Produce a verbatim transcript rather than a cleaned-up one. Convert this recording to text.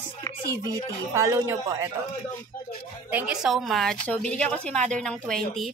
C V T. Follow nyo po ito. Thank you so much. So, binigyan ko si mother ng twenty.